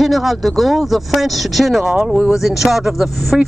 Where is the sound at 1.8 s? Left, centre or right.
Centre.